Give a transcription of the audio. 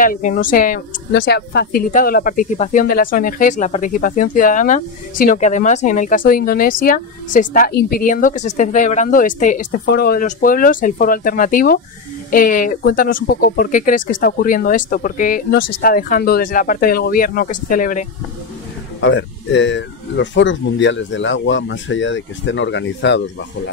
Que no se ha facilitado la participación de las ONGs, la participación ciudadana, sino que además en el caso de Indonesia se está impidiendo que se esté celebrando este foro de los pueblos, el foro alternativo. Cuéntanos un poco por qué crees que está ocurriendo esto, por qué no se está dejando desde la parte del gobierno que se celebre. A ver, los foros mundiales del agua, más allá de que estén organizados bajo la